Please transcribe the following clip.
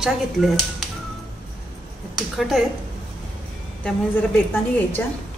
घेतल्या आहेत, तिखट आहेत त्यामुळे जरा बेताने घ्यायच्या.